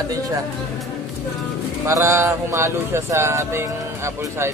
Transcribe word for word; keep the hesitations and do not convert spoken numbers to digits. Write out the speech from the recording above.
Natin siya para humalo siya sa ating apple cider.